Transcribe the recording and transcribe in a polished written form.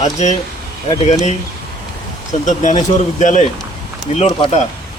आज जे या ठिकाणी संत ज्ञानेश्वर विद्यालय निल्लोड फाटा.